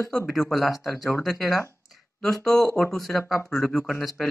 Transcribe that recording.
दोस्तों वीडियो को लास्ट तक जरूर देखिएगा। दोस्तों O2 syrup का फुल रिव्यू करने से पहले।